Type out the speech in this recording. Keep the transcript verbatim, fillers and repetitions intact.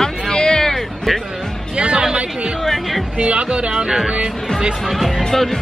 I'm scared. Okay. Yeah, that's why I'm like, can, right here? Can y'all go down yeah. that way? They smoking. So just.